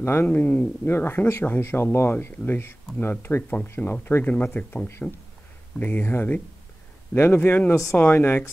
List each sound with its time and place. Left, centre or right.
0.0 s speech: left
0.3 s speech: left